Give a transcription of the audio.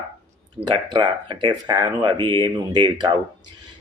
గట్రా అంటే ఫ్యాను అవి ఏమి ఉండేవి కావు.